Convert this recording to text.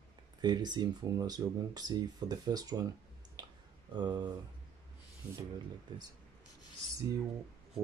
Very same formula. So you're going to say for the first one, do it like this, C.